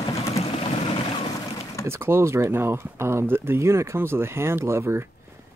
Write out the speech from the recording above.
It's closed right now. The unit comes with a hand lever.